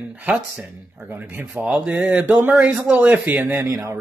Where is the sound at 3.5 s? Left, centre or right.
Right.